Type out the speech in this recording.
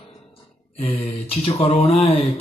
Ciccio Corona e